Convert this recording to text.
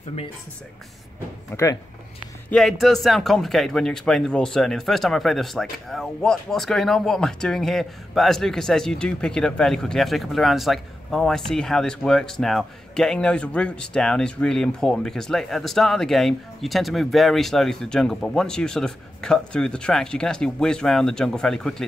For me, it's a 6. Okay. Yeah, it does sound complicated when you explain the rules, certainly. The first time I played this, I was like, what's going on? What am I doing here? But as Luca says, you do pick it up fairly quickly. After a couple of rounds, it's like, oh, I see how this works now. Getting those routes down is really important because at the start of the game, you tend to move very slowly through the jungle. But once you sort of cut through the tracks, you can actually whiz around the jungle fairly quickly.